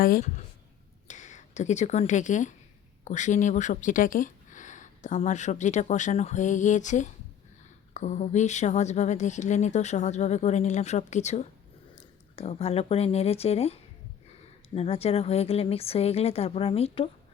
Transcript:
লাগে। তো কিছুক্ষণ ঢেকে কষিয়ে নেব সবজিটাকে। তো আমার সবজিটা কষানো হয়ে গিয়েছে। খুবই সহজভাবে দেখলেনই তো, সহজভাবে করে নিলাম সব কিছু। তো ভালো করে নেড়ে চেড়ে নাড়াচাড়া হয়ে গেলে, মিক্স হয়ে গেলে তারপর আমি একটু